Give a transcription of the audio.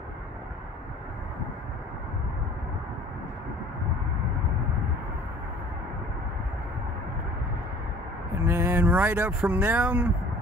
And then right up from them,